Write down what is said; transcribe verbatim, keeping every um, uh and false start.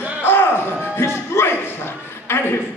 Uh, his grace and his